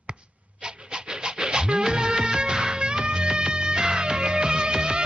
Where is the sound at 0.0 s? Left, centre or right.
Right.